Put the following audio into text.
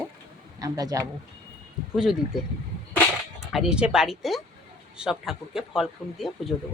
আমরা যাব পুজো দিতে। আর এসে বাড়িতে সব ঠাকুরকে ফল ফুল দিয়ে পুজো দেবো।